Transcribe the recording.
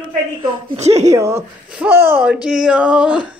Pedito. Gio. 4, Gio.